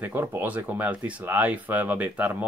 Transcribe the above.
Corpose come Altis Life, vabbè, Tarmo.